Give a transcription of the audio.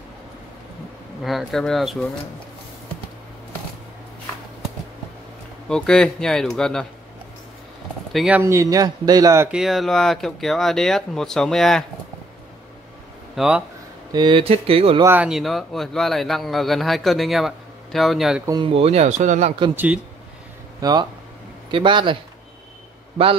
Hạ camera xuống đã. Ok, như này đủ gần rồi. Thì anh em nhìn nhá, đây là cái loa kẹo kéo ADS 160A. Đó. Thì thiết kế của loa nhìn nó, ôi, loa này nặng gần 2 cân anh em ạ. Theo nhà công bố nhà sản xuất nó nặng cân 9. Đó. Cái bát này. Bát.